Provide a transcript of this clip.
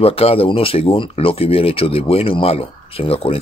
Cada uno según lo que hubiera hecho de bueno o malo. Segunda Corintios.